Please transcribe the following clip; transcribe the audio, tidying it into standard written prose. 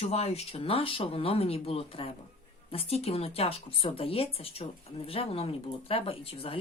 Відчуваю, що на що воно мені було треба. Настільки воно тяжко все дається, що невже воно мені було треба і чи взагалі.